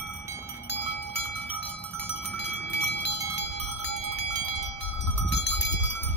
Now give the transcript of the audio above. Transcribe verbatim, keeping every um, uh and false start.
(no speech)